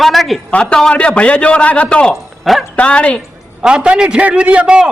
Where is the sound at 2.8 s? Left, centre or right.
Left.